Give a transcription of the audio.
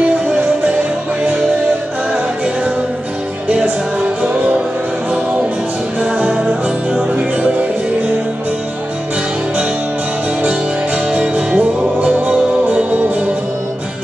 Will make me live again. Yes, I'm going home tonight and you'll be waiting. Whoa.